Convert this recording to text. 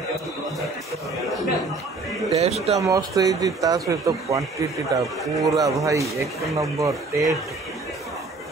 ଟେଷ୍ଟଟା ମସ୍ତ ହେଇଛି, ତା ସହିତ କ୍ୱାଣ୍ଟିଟିଟା ପୁରା ଭାଇ ଏକ ନମ୍ବର ଟେଷ୍ଟ।